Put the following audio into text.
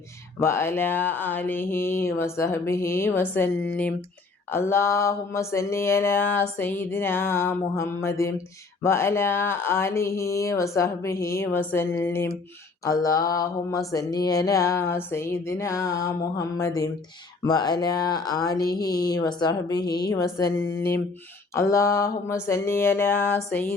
വഅലാ ആലിഹി വസഹ്ബിഹി വസല്ലിം. അല്ലാഹുമ്മ സല്ലി അലാ സയ്യിദിനാ മുഹമ്മദ് വഅലാ ആലിഹി വസഹ്ബിഹി വസല്ലിം. അല്ലാഹുമ്മ സല്ലി അലാ സയ്യിദിനാ മുഹമ്മദ് വഅലാ ആലിഹി വസഹ്ബിഹി വസല്ലിം. അല്ലാഹുമ്മ സല്ലി അലാ.